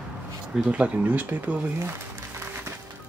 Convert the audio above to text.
We got like a newspaper over here.